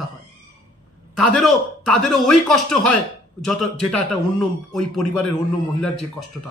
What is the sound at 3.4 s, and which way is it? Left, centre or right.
A man's voice, centre.